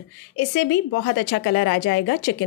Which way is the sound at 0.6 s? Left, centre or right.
Left.